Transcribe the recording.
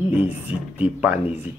N'hésitez pas, n'hésitez.